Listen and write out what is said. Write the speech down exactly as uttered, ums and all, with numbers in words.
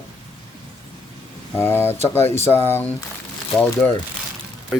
At saka isang powder.